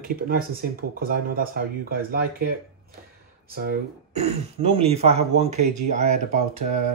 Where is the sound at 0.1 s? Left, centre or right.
Right.